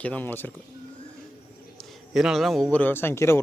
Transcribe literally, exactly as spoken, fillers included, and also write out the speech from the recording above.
தான் முளைச்சிருக்கு. இதனால தான் ஒவ்வொரு விவசாயம் கீரை.